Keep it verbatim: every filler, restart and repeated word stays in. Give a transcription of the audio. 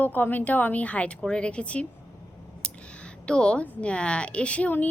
কমেন্টটাও আমি হাইড করে রেখেছি। তো এসে উনি।